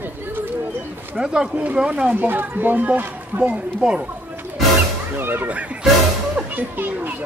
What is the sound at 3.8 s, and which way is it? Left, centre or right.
Speech, centre.